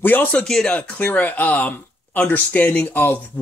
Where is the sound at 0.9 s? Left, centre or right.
Left.